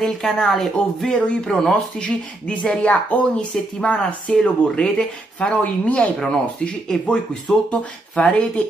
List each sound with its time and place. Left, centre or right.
0.0 s speech: centre; by 6.1 s left
6.1 s speech: centre